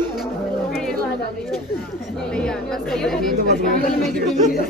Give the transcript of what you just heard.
तैयार, बस कपड़े चेंज करके।